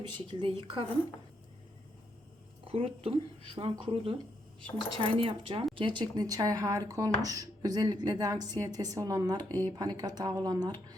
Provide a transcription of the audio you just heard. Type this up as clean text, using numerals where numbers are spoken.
Bir şekilde yıkadım. Kuruttum. Şu an kurudu. Şimdi çayını yapacağım. Gerçekten çay harika olmuş. Özellikle de anksiyetesi olanlar, panik atağı olanlar.